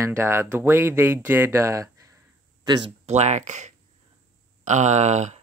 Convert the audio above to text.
And the way they did this black